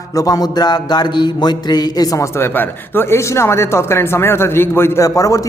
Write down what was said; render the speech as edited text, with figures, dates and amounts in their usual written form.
লোপামুদ্রা, গার্গী, মৈত্রেয়ী, এই সমস্ত ব্যাপার। তো এই ছিল আমাদের তৎকালীন সময়ে, অর্থাৎ পরবর্তী।